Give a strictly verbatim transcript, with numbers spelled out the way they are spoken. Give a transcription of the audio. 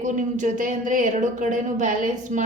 ನಿಮ್ಮ ಜೊತೆ ಅಂದರೆ ಎರಡು ಕಡೆನೂ ಬ್ಯಾಲೆನ್ಸ್.